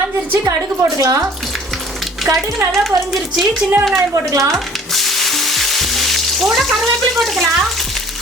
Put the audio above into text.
காஞ்சிருச்சு, கடுகு போட்டுக்கலாம். கடுகு நல்லா பொரிஞ்சிருச்சு, சின்ன வெங்காயம் போட்டுக்கலாம். கூட கருவேப்பிலை போட்டுக்கலாம்.